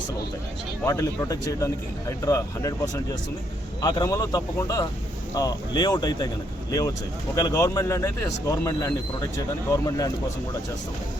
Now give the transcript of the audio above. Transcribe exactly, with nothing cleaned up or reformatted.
అవుతాయి. వాటిని ప్రొటెక్ట్ చేయడానికి హైడ్రా హండ్రెడ్ పర్సెంట్ చేస్తుంది. ఆ క్రమంలో తప్పకుండా లేఅవుట్ అయితే కనుక లేఅవుట్స్ అయితే, ఒకవేళ గవర్నమెంట్ ల్యాండ్ అయితే గవర్నమెంట్ ల్యాండ్ని ప్రొటెక్ట్ చేయడానికి గవర్నమెంట్ ల్యాండ్ కోసం కూడా చేస్తాం.